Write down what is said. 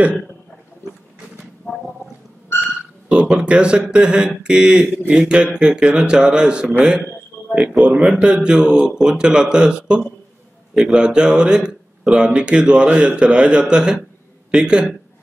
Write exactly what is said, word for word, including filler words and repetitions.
है। तो अपन कह सकते हैं कि ये क्या कहना चाह रहा है इसमें, एक गवर्नमेंट जो कौन चलाता है उसको, एक राजा और एक रानी के द्वारा यह चलाया जाता है, ठीक है।